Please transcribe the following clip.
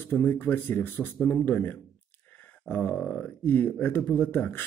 Собственной квартире, в собственном доме. И это было так.